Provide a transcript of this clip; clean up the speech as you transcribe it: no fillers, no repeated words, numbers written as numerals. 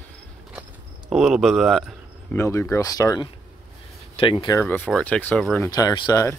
A little bit of that mildew growth starting. Taking care of it before it takes over an entire side.